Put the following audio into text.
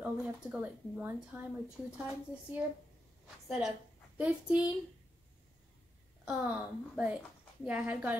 Only have to go like one time or two times this year instead of 15. But yeah, I had gotten.